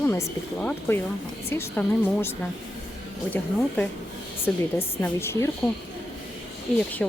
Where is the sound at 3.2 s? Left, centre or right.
Centre.